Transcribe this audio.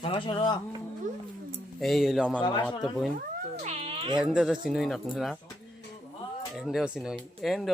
এই হইলো আমার মামাতো বোন। এহেন্দে তো চিনইন আপনারা, এহেন্দেও চিনইন, এহেন্দেও।